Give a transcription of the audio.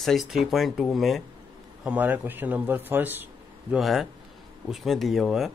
Exercise 3.2 में हमारा question number first जो है उसमें दिया हुआ है।